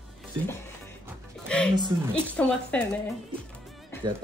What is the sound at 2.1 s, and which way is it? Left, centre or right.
Speech, centre.